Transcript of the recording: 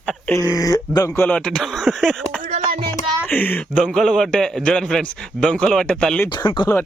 దొంకలు పట్టే దొంకలు కొట్టే చూడండి ఫ్రెండ్స్, దొంకలు పట్టే తల్లి, దొంకలు పట్టే.